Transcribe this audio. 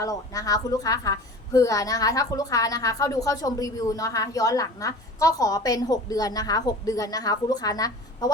ลอดนะคะ คุณลูกค้าคะเผื่อนะคะ ถ้าคุณลูกค้านะคะ เข้าดูเข้าชมรีวิวนะคะ ย้อนหลังนะ ก็ขอเป็น 6 เดือนนะคะ 6 เดือนนะคะ คุณลูกค้านะเพราะว่า